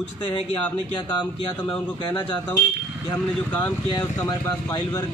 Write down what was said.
पूछते हैं कि आपने क्या काम किया, तो मैं उनको कहना चाहता हूँ कि हमने जो काम किया है उसका हमारे पास फाइल वर्क।